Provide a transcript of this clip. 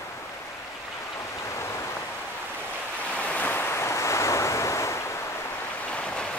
(no speech)